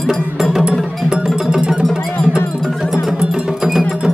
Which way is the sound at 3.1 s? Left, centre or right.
Centre.